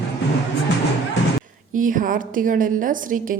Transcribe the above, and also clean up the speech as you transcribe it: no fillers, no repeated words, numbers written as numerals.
ಈ ಆರತಿಗಳೆಲ್ಲ ಶ್ರೀ.